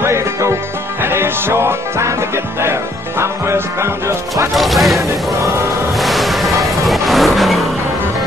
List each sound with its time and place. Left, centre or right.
0.0 s music: right
3.2 s music: right
4.6 s speech: centre
5.9 s vehicle: centre